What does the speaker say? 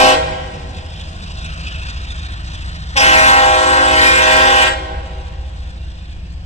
(no speech)